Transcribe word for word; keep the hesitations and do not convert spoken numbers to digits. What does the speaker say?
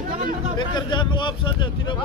Pekerjaan U A P saja, tidak.